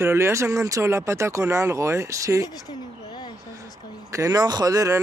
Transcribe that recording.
Pero le has enganchado la pata con algo, ¿eh? Sí. Parece que están enfadadas esas dos cabezas. Que no, joder.